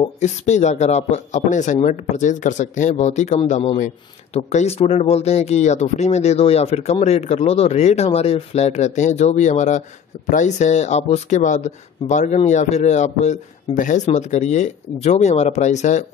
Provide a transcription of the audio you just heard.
इस पे जाकर आप अपने असाइनमेंट परचेज कर सकते हैं बहुत ही कम दामों में। तो कई स्टूडेंट बोलते हैं कि या तो फ्री में दे दो या फिर कम रेट कर लो, तो रेट हमारे फ्लैट रहते हैं। जो भी हमारा प्राइस है आप उसके बाद बार्गन या फिर आप बहस मत करिए, जो भी हमारा प्राइस है।